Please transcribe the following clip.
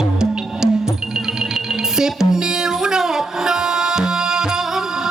10 นิ้วนอบน้อม